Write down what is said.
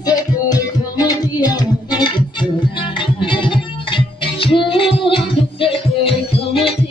Yo.